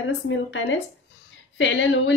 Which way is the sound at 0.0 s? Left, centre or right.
Left.